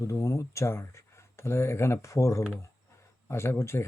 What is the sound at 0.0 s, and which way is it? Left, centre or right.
Speech, left.